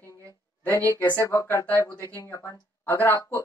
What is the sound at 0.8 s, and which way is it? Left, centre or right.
Speech, left.